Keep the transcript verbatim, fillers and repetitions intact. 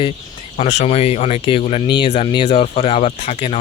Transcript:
অনেক সময় অনেকে এগুলো নিয়ে যান, নিয়ে যাওয়ার পরে আবার থাকে না।